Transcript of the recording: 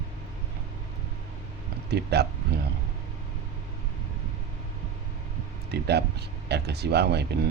ติดดับพี่น้อง ติดดับแอดก็สิวางไว้เป็น